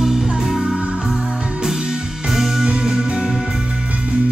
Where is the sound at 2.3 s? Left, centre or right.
Centre.